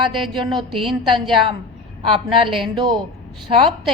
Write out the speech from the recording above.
জন্য 3 তাঞ্জাম, আপনার লেন্ডো সব।